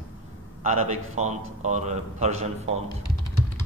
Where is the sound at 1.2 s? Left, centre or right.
Right.